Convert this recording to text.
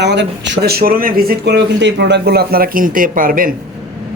আমাদের শোরুমে ভিজিট করেও কিন্তু এই প্রোডাক্টগুলো আপনারা কিনতে পারবেন।